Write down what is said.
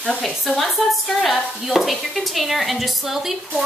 Okay, so once that's stirred up, you'll take your container and just slowly pour